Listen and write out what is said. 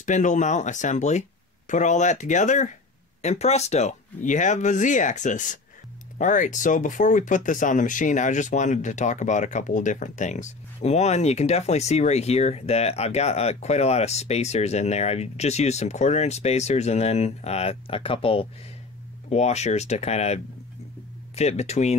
Spindle mount assembly. Put all that together, and presto, you have a Z-axis. Alright, so before we put this on the machine, I just wanted to talk about a couple of different things. One, you can definitely see right here that I've got quite a lot of spacers in there. I've just used some 1/4 inch spacers and then a couple washers to kind of fit between.